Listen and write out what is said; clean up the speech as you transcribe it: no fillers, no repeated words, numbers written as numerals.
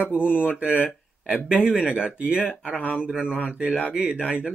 පුහුණුවට ඇබ්බැහි වෙන ගතිය අර හාමුදුරන් වහන්සේලාගේ එදා ඉඳලා.